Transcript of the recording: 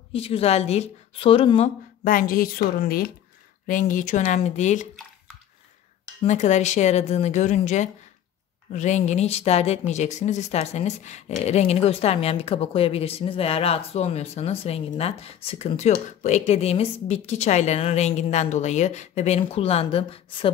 Hiç güzel değil. Sorun mu? Bence hiç sorun değil. Rengi hiç önemli değil. Ne kadar işe yaradığını görünce rengini hiç dert etmeyeceksiniz. İsterseniz rengini göstermeyen bir kaba koyabilirsiniz veya rahatsız olmuyorsanız renginden sıkıntı yok. Bu eklediğimiz bitki çaylarının renginden dolayı ve benim kullandığım sabun.